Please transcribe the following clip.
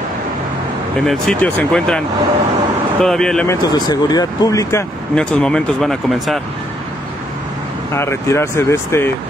En el sitio se encuentran todavía elementos de seguridad pública. En estos momentos van a comenzar a retirarse de este